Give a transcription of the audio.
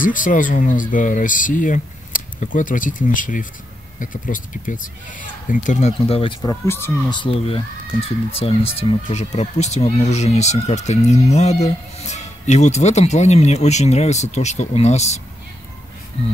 Язык сразу у нас, да, Россия. Какой отвратительный шрифт. Это просто пипец. Интернет мы давайте пропустим, условия конфиденциальности мы тоже пропустим. Обнаружение сим-карты не надо. И вот в этом плане мне очень нравится то, что у нас.